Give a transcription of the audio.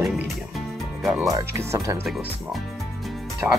Medium. I got large because sometimes they go small. Talk.